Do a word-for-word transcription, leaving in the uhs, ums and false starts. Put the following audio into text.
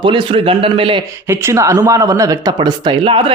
ಪೊಲೀಸರು ಈ ಗಂಡನ ಮೇಲೆ ಹೆಚ್ಚಿನ ಅನುಮಾನವನ್ನ ವ್ಯಕ್ತಪಡಿಸ್ತಾ ಇಲ್ಲ. ಆದ್ರೆ.